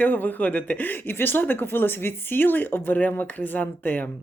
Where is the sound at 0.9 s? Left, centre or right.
Left.